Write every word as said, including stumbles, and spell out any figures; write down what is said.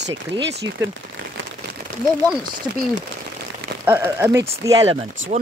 Basically is you can, one wants to be uh, amidst the elements. One